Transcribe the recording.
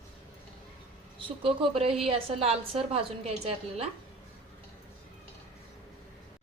सुकं खोबरं ही असं लालसर भाजून घ्यायचं आहे आपल्याला.